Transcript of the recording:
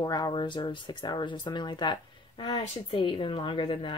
Hours or 6 hours or something like that. I should say even longer than that.